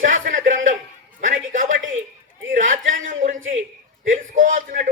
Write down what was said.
శాసన గ్రంథం మనకి. కాబట్టి ఈ రాజ్యాంగం గురించి తెలుసుకోవాల్సిన.